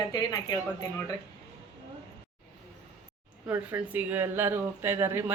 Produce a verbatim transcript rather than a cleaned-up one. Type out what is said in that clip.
ಅಂತೇಳಿ ನಾ ಕೇಳ್ಕೊಂತೀನಿ ನೋಡ್ರಿ. ನೋಡಿ ಫ್ರೆಂಡ್ಸ್, ಈಗ ಎಲ್ಲರೂ ಹೋಗ್ತಾ ಇದ್ದಾರೆ.